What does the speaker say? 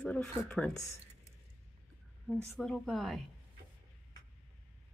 Little footprints. This little guy.